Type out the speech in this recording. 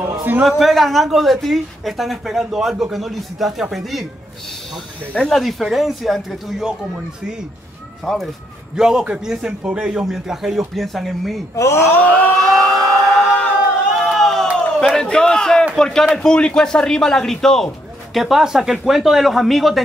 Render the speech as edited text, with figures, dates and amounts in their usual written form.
Si no esperan algo de ti, están esperando algo que no le incitaste a pedir. Es la diferencia entre tú y yo como en sí, ¿sabes? Yo hago que piensen por ellos mientras ellos piensan en mí. Pero entonces, ¿por qué ahora el público esa rima la gritó? ¿Qué pasa? Que el cuento de los amigos de